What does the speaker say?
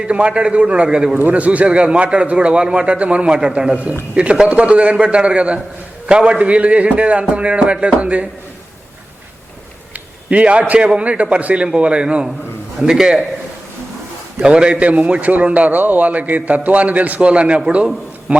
ఇటు మాట్లాడేది కూడా ఉండదు కదా. ఇప్పుడు ఊరిని చూసేది కాదు, మాట్లాడచ్చు కూడా. వాళ్ళు మాట్లాడితే మనం మాట్లాడుతుండొచ్చు. ఇట్లా కొత్త కొత్తగా కనిపెడుతున్నారు కదా. కాబట్టి వీళ్ళు చేసిండేది అంతం నిర్ణయం ఎట్లయితుంది? ఈ ఆక్షేపంను ఇటు పరిశీలింపవలెను. అందుకే ఎవరైతే ముముక్షువులు ఉండారో వాళ్ళకి తత్వాన్ని తెలుసుకోవాలన్నప్పుడు.